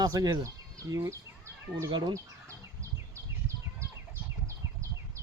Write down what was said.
असं घ्यायचं की उलगाडून.